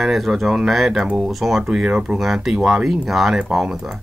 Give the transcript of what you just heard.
နဲ့ဆိုတော့ကျွန်တော်9ရဲ့တန်ဖိုးအဆုံးကတွေ့ရတော့ program တိသွားပြီ5နဲ့ပေါင်းမယ်ဆိုတာ။